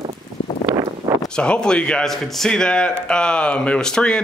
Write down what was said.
So hopefully you guys could see that. It was 3